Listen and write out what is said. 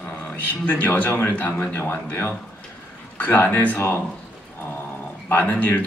힘든 여정을 담은 영화인데요. 그 안에서 많은 일도.